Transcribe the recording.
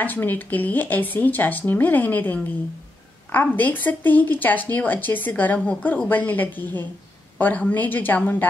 5 minute के लिए ऐसे ही चाशनी में रहने देंगे। आप देख सकते हैं कि चाशनी वो अच्छे से गर्म होकर उबलने लगी है और हमने जो जामुन।